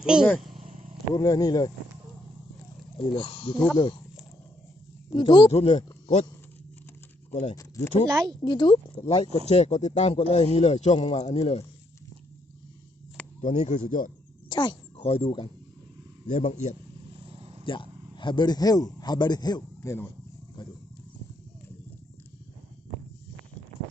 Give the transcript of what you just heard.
ซูมเลย ซูมเลยนี่เลย นี่เลย YouTube เลย YouTube YouTube เลยกดอะไร YouTube ไลค์ YouTube กดไลค์กดแชร์กดติดตามกดอะไรนี่เลยช่องมังมาอันนี้เลย ตัวนี้คือสุดยอด ใช่ คอยดูกัน และบางเอียด จะฮาเบอร์เฮลฮาเบอร์เฮลแน่นอนคอยดู